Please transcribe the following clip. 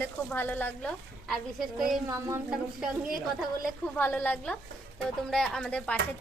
খুব ভালো লাগলো, আর বিশেষ করে এই মামার সঙ্গে কথা বলে খুব ভালো লাগলো। তো তোমরা আমাদের পাশে।